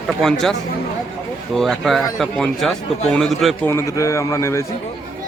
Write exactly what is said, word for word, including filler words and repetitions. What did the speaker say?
একটা পঞ্চাশ, তো একটা একটা পঞ্চাশ, তো পৌনে দুটোয় পৌনে দুটোয় আমরা নেমেছি।